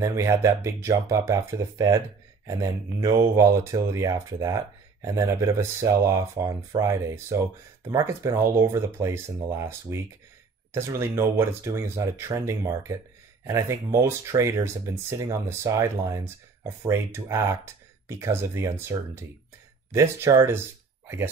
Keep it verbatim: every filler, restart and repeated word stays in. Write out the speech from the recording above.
Then we had that big jump up after the Fed, and then no volatility after that, and then a bit of a sell-off on Friday. So the market's been all over the place in the last week. It doesn't really know what it's doing. It's not a trending market. And I think most traders have been sitting on the sidelines, afraid to act because of the uncertainty. This chart is, I guess,